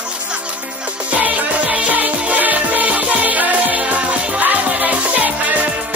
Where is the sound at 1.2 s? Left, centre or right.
Right.